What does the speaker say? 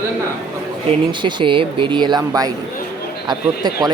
Training শেষে বেরিয়ে এলাম বাইরে। আর প্রত্যেক কলেজ।